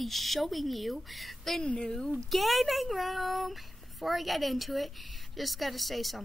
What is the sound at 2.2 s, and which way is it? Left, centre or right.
Speech, centre.